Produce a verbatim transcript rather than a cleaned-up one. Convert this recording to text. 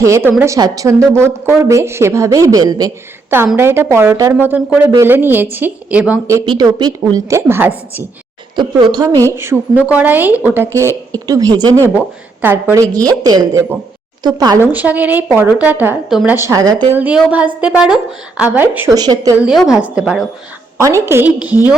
খেয়ে তোমরা স্বাচ্ছন্দ্য বোধ করবে সেভাবেই বেলবে। তো আমরা এটা পরোটার মতন করে বেলে নিয়েছি এবং এপিট ওপিট উল্টে ভাজছি। তো প্রথমে শুকনো কড়াইয়েই ওটাকে একটু ভেজে নেব, তারপরে গিয়ে তেল দেব। তো পালং শাকের এই পরোটাটা তোমরা সাদা তেল দিয়েও ভাজতে পারো, আবার সর্ষের তেল দিয়েও ভাজতে পারো। অনেকেই ঘিও।